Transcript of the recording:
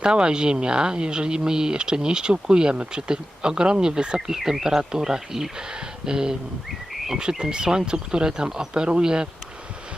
Cała ziemia, jeżeli my jej jeszcze nie ściółkujemy przy tych ogromnie wysokich temperaturach i przy tym słońcu, które tam operuje,